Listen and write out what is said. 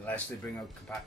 Unless they bring out